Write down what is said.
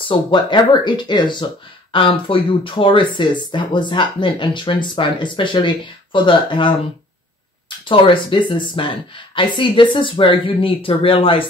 So whatever it is for you Tauruses that was happening and transpiring, especially for the Taurus businessman, I see this is where you need to realize.